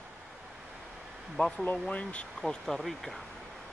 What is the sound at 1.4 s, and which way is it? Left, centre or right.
Speech, left.